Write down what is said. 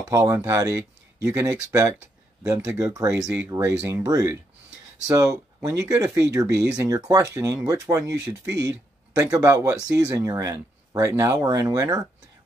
Pollen patty, you can expect them to go crazy raising brood. So when you go to feed your bees and you're questioning which one you should feed, think about what season you're in. Right now we're in winter.